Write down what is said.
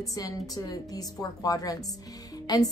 Into these four quadrants. And